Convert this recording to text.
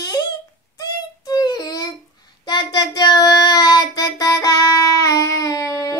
Da da da da da da.